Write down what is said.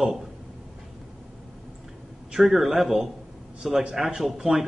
Trigger level selects actual point